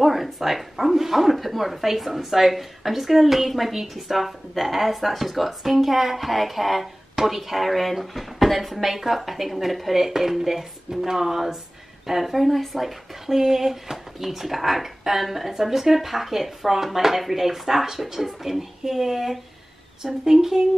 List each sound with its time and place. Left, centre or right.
0.0 s speech: centre
20.0 s speech: right